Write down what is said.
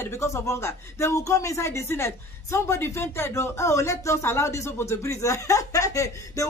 Because of hunger. They will come inside the Senate. Somebody fainted. Oh, let us allow these people to breathe. They